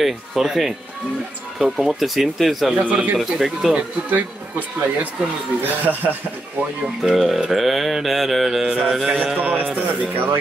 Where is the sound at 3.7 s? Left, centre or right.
Right.